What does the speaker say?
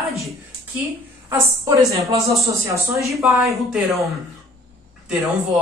Que, por exemplo, as associações de bairro terão voz.